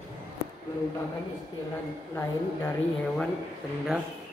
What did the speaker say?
Merupakan istilah lain dari hewan, benda.